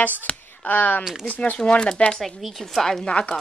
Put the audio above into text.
This must be one of the best like VQ5 knockoff.